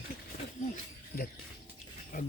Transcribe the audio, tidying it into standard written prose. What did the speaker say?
দেখ।